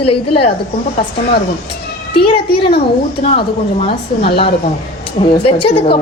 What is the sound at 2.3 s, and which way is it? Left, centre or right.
Speech, left.